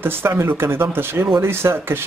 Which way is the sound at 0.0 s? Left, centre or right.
Right.